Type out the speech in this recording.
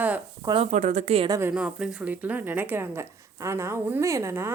கொலை போடுறதுக்கு இடம் வேணும் அப்படின்னு சொல்லிட்டுலாம் நினைக்கிறாங்க. ஆனால் உண்மை என்னென்னா,